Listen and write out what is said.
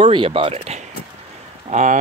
Worry about it.